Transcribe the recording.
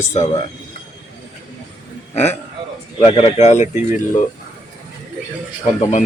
ఇస్తావా? రకరకాల టీవీల్లో కొంతమంది.